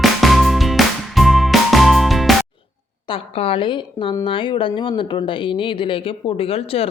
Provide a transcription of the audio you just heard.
തക്കാളി നന്നായി ഉടഞ്ഞു വന്നിട്ടുണ്ട്. ഇനി ഇതിലേക്ക് പൊടികൾ ചേർത്ത്.